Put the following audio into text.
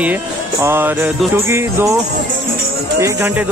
और दूसरों की 1 घंटे।